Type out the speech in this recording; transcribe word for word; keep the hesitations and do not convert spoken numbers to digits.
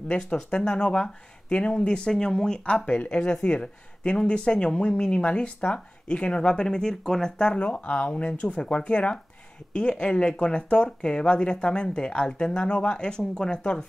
De estos Tenda Nova tiene un diseño muy Apple, es decir, tiene un diseño muy minimalista y que nos va a permitir conectarlo a un enchufe cualquiera, y el conector que va directamente al Tenda Nova es un conector.